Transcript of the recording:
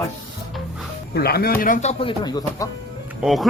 그 라면이랑 짜파게티랑 이거 살까? 어.